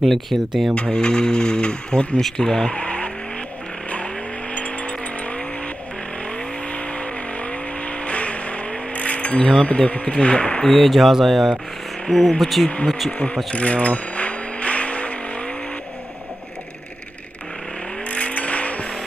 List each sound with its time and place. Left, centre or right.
0.0 s speech: centre
0.7 s speech: left
2.7 s speech: left
3.9 s vehicle: left
9.6 s speech: left
10.7 s speech: centre
13.5 s vehicle: left
18.0 s vehicle: left